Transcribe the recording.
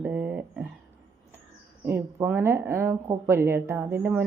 ഇപ്പോൾ അങ്ങനെ കുഴപ്പമില്ല കേട്ടോ. അതിന്റെ മുന്നേ.